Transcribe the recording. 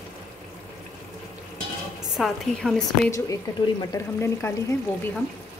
साथ ही हम इसमें जो एक कटोरी मटर हमने निकाली है वो भी हम